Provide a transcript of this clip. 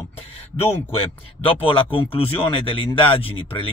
Dunque, dopo la conclusione delle indagini preliminari,